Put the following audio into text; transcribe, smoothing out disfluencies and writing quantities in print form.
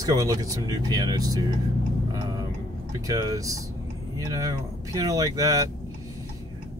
Let's go and look at some new pianos too, because, you know, a piano like that,